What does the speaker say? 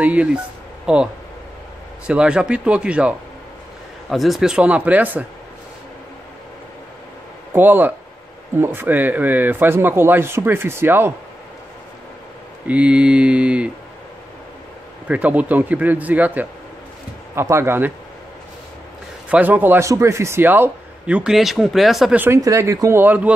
Aí eles, ó, o celular já apitou aqui já, ó. Às vezes o pessoal na pressa cola, faz uma colagem superficial e apertar o botão aqui para ele desligar a tela, apagar, né? Faz uma colagem superficial e o cliente com pressa, a pessoa entrega e com uma hora, 2